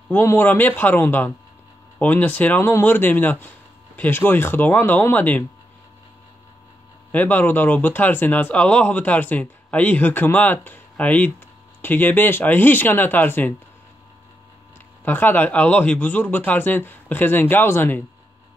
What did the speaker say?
Во моро мепаронданд. Ина всё равно мурдем, ина пешгоҳи Худованда омадем. Э бародаро, битарсен, аз Аллоҳ битарсен, аи ҳукумат, аи КГБш, аи ҳеҷ ка натарсен. Фақат аз Аллоҳи бузург битарсен, бихезен, гав занен.